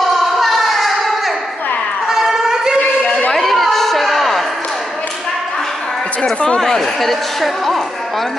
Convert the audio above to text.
Wow. Why did it shut off? It's got a full body. But it shut off automatically.